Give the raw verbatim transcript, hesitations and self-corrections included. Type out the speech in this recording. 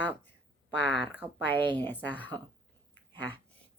ปาดเข้าไปนะเจ้า ค่ะ